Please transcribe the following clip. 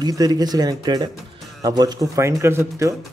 पूरी तरीके से कनेक्टेड है। आप वॉच को फाइंड कर सकते हो।